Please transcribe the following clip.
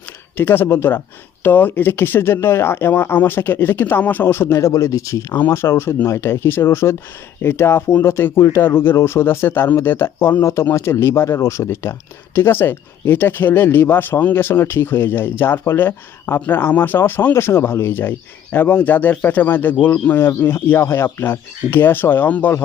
ঠিক আছে বন্ধুরা, তো এটা কিসের জন্য আমাশা? এটা কিন্তু আমাশা ওষুধ নয়, এটা বলে দিচ্ছি, আমাশার ওষুধ নয়। এটা কিসের ওষুধ? এটা 15 থেকে 20টা রোগের ওষুধ আছে, তার মধ্যে অন্যতম হচ্ছে লিভারের ওষুধ এটা। ঠিক আছে, এটা খেলে লিভার সঙ্গে সঙ্গে ঠিক হয়ে যায়, যার ফলে আপনার আমাশাও সঙ্গে সঙ্গে ভালো হয়ে যায়। এবং যাদের পেটের মধ্যে গোল ইয়া হয়, আপনার গ্যাস হয়, অম্বল।